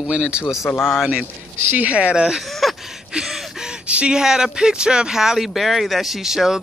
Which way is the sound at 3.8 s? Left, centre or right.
Right.